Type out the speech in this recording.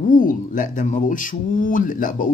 Wool، لا ده ما بقولش wool، لا بقول.